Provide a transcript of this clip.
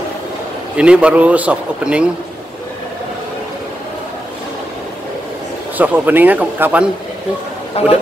Ini baru soft opening. Soft openingnya kapan? Udah.